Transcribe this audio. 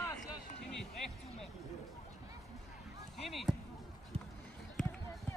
Jimmy, rechts zu mir. Jimmy.